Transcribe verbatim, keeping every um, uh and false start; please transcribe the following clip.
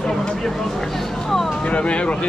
Kyllä mihin.